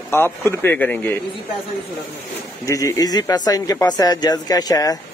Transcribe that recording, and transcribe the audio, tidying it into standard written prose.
आप खुद पे करेंगे। इजी पैसा की सूरत में। जी, इजी पैसा इनके पास है, जैज कैश है।